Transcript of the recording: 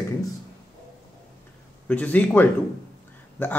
Seconds, which is equal to the